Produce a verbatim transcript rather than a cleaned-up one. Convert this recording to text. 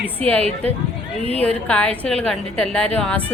ബിസിയായിട്ട് ഈ ഒരു കാഴ്ചകൾ കണ്ടിട്ട് എല്ലാവരും ആസ്വ.